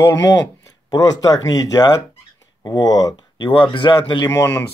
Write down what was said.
Долму просто так не едят. Вот. Его обязательно лимонным.